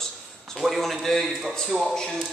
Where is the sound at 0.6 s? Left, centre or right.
Centre.